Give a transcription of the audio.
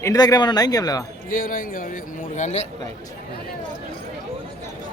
ఇంటి దగ్గర ఏమైనా ఉన్నాయా? ఇంకేం లేవా? లేవు, ఇంకా అవి మూడు గంటలే. రైట్.